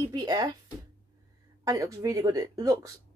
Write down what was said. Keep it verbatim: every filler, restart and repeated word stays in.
B F, and it looks really good. It looks